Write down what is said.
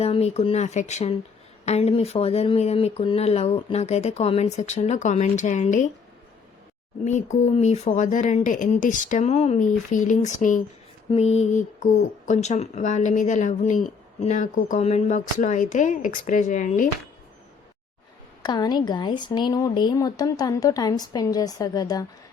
మీకున్న affection and me father మీద మీకున్న లవ్ నాకైతే కామెంట్ సెక్షన్లో కామెంట్ చేయండి. మీకు మీ ఫాదర్ అంటే ఎంత ఇష్టమో మీ ఫీలింగ్స్ని, మీకు కొంచెం వాళ్ళ మీద లవ్ని నాకు కామెంట్ బాక్స్లో అయితే ఎక్స్ప్రెస్ చేయండి. కానీ గాయస్, నేను డే మొత్తం తనతో టైం స్పెండ్ చేస్తా కదా.